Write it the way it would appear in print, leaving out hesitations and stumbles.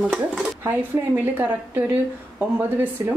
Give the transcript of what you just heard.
നമുക്ക് ഹൈ ഫ്ലെയിമിൽ കറക്റ്റ് ഒരു 9 വിസിലും.